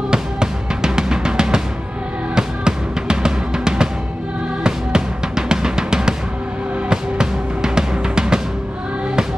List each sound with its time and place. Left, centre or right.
0.1 s drum: centre
2.3 s music: centre
4.6 s drum: centre
6.9 s music: centre